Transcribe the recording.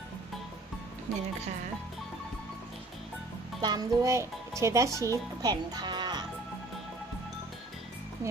นี่นะคะ ตามด้วยเชดดาร์ชีสแผ่นค่ะ